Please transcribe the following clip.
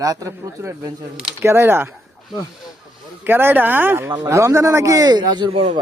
রাত্রে প্রচুর অ্যাডভেঞ্চার। কেরাইরা কেরাইরা, হ্যাঁ রমজানে নাকি? রাজুর বড় ভাই।